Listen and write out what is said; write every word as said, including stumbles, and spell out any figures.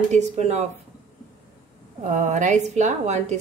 One teaspoon of uh, rice flour, one teaspoon.